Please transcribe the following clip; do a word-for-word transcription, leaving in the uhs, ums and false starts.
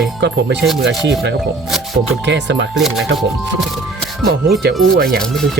ก็ผมไม่ใช่มืออาชีพนะครับผม ผมเป็นแค่สมัครเล่นนะครับผม หมอหูจะอู้อะอย่างไม่รู้จะ